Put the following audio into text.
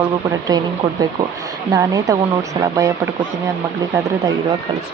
ಅವಳಿಗೂ ಕೂಡ ಟ್ರೈನಿಂಗ್ ಕೊಡಬೇಕು. ನಾನೇ ತಗೊಂಡು ಓಡಿಸಲ್ಲ, ಭಯ ಪಡ್ಕೋತೀನಿ. ನನ್ನ ಮಗಳಿಗಾದರೆ ಧೈರ್ಯವಾಗಿ ಕಳಿಸ್ಬೋದು.